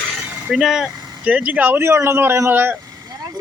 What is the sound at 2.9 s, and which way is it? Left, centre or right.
Vehicle, right.